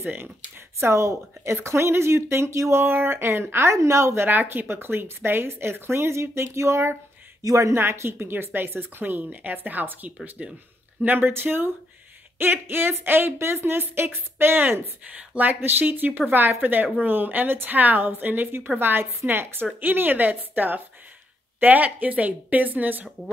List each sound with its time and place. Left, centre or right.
0.0 s a woman's voice: right
0.7 s speech: right
2.8 s a woman's voice: right
3.7 s speech: right
4.3 s speech: right
7.7 s a woman's voice: right
15.0 s a woman's voice: right